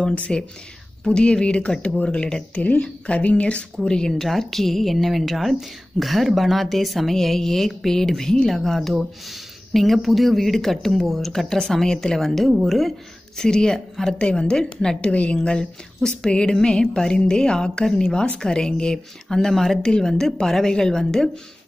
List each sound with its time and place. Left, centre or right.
0.0 s speech: left; by 12.9 s centre
13.4 s speech: centre